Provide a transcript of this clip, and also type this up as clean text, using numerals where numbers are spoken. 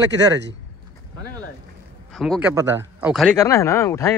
किधर है जी? हमको क्या पता, अब खाली करना है ना, उठाए।